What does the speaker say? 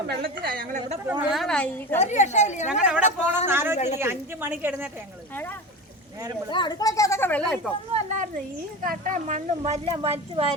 വെള്ളത്തിലാ ഞങ്ങൾ എവിടെ പോകണം? ഞങ്ങൾ എവിടെ പോകണമെന്ന് ആലോചിച്ചിരിക്കുക. 5 മണിക്ക് എഴുന്നേറ്റ ഞങ്ങള്. അടുക്കളക്കകത്തൊക്കെ വെള്ളം ഇപ്പൊ. അല്ലായിരുന്നു, ഈ കട്ട മണ്ണും എല്ലാം വലിച്ചു വാരി.